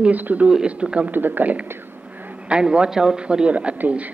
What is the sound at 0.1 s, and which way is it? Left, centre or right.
Speech, right.